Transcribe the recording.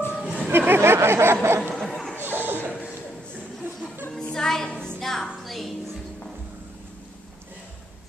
Poseidon was not pleased.